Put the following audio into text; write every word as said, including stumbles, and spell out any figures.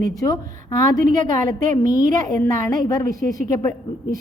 ജനിച്ചു. ആധുനിക കാലത്തെ മീര എന്നാണ് ഇവർ വിശേഷിക്കപ്പെ.